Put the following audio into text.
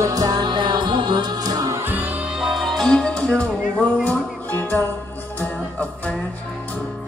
Down, down, woman, even though she does smell of French.